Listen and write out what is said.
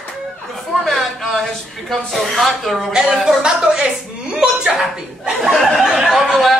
The format has become so popular over the El last formato es mucho happy. Over the last